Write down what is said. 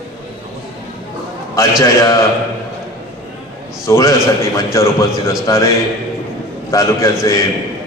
आजच्या या सोहळ्यासाठी मंचावर उपस्थित असणारे तालुक्याचे.